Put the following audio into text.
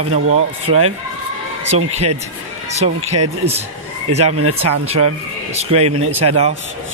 Having a walk through. Some kid is having a tantrum, screaming its head off.